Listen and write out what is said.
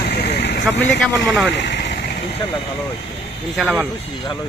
সব মিলিয়ে কেমন মনে হলো? ইনশাল্লাহ ভালো হয়েছে। ইনশাল্লাহ ভালো। খুশি, ভালো।